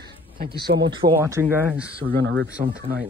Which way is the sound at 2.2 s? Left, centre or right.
Right.